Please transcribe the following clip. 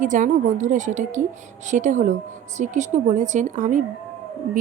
কি জানো বন্ধুরা সেটা কি? সেটা হলো শ্রীকৃষ্ণ বলেছেন, আমি।